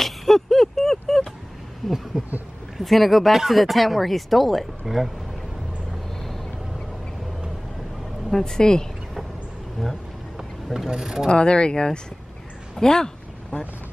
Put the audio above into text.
He's going to go back to the tent where he stole it. Yeah. Let's see. Yeah. Right down the corner. Oh, there he goes. Yeah. What?